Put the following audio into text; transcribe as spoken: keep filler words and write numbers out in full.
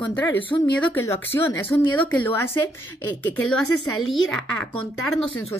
Contrario, es un miedo que lo acciona, es un miedo que lo hace, eh, que, que lo hace salir a, a contarnos en su